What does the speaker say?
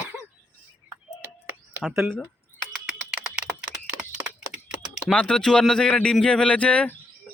হাততালি তো। মাত্র 54 সেকেন্ডে ডিম খেয়ে ফেলেছে।